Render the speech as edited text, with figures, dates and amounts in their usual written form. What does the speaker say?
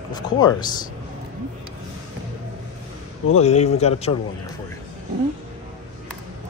Of course. Well, look, they even got a turtle on there for you. Mm-hmm.